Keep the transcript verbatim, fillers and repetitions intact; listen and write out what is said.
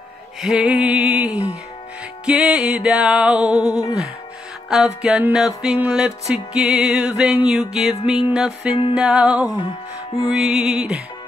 Hey, get out. I've got nothing left to give and you give me nothing now. Read.